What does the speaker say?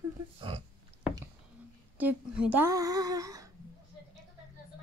Mitä?